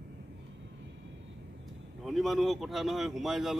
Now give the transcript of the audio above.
ধনী মানুহৰ কথা নহয়, সোমাই যালো।